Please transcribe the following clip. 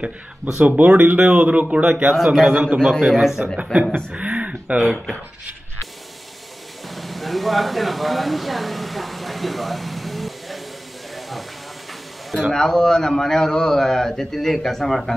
So board ಇಲ್ಲದೆ ಹೋದ್ರು ಕೂಡ ಕ್ಯಾತ್ಸಂದ್ರದಲ್ಲಿ ತುಂಬಾ ಫೇಮಸ್. ಓಕೆ. ನಾವು ನಮ್ಮ ಮನೆಯವರು ಜೊತೆಲಿ ಕೆಲಸ ಮಾಡ್ಕೊಂಡು.